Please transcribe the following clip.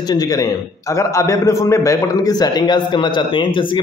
Change करें। अगर आप अपने फोन में बैक बटन की सेटिंग गाइस करना चाहते हैं, जैसे कि।